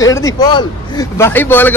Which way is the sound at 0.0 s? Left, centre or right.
Centre.